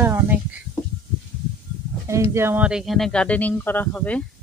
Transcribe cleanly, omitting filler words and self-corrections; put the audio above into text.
অনেক। এই যে আমার এখানে গার্ডেনিং করা হবে।